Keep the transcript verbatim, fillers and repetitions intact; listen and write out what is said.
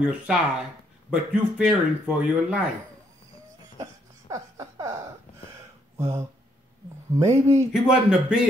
Your side, but you fearing for your life. Well, maybe. He wasn't a big.